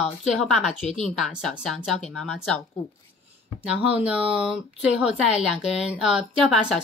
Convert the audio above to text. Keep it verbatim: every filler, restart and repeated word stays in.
最后爸爸决定把小翔交给妈妈照顾。然后呢，最后在两个人呃要把小。